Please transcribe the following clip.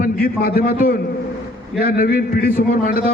गीत माध्यमातून या नवीन पिढीसमोर मांडत आहोत.